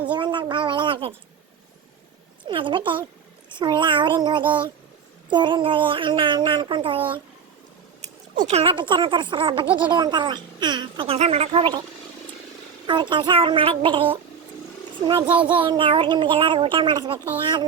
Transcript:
ಜೀವನದಾಗ ಭಾಳ ಒಳ್ಳೇದಾಗ್ತೈತಿ. ಅದು ಬಿಟ್ಟು ಸುಳ್ಳ ಅವರಿಂದ ಹೋದೆ, ಇವ್ರಿಂದ ಹೋದೆ, ಅಣ್ಣ ಅಣ್ಣ ಅನ್ಕೊಂತ ಹೋದೆ. ಈ ಕನ್ನಡ ಪಿಕ್ಚರ್ನ ತೋರಿಸ್ತಾರಲ್ಲ, ಬಕೆಟ್ ಹಿಡಿದು ಅಂತಾರಲ್ಲ, ಆ ಕೆಲಸ ಮಾಡಕ್ ಹೋಗ್ಬಿಡ್ರಿ. ಅವ್ರ ಕೆಲಸ ಅವ್ರು ಮಾಡಕ್ ಬಿಡ್ರಿ. ಸುಮ್ಮನೆ ಜೈ ಜೈ ಅಂದ ಅವ್ರು ನಿಮ್ಗೆಲ್ಲರಿಗೂ ಊಟ ಮಾಡಿಸ್ಬೇಕು ಯಾವ್ದು.